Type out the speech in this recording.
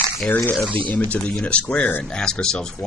Area of the image of the unit square, and ask ourselves,